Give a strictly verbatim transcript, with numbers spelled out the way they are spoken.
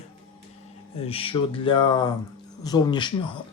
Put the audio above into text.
Що для зовнішнього.